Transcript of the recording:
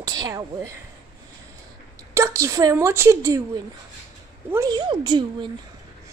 Tower. Duckie fam, what you doing? What are you doing?